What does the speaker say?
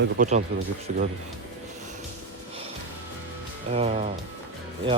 Samego początku takiej przygody. Ja.